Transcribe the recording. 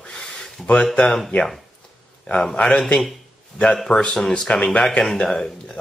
But yeah, I don't think that person is coming back, and